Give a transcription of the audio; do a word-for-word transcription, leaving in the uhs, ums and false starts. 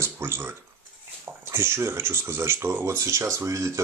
Использовать. Еще я хочу сказать, что вот сейчас вы видите.